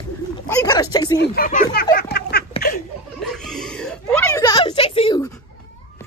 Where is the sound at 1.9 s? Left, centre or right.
Left.